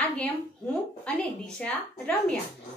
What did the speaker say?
આ ગેમ હું અને દિશા રમ્યા.